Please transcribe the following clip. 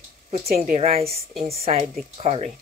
Putting the rice inside the curry.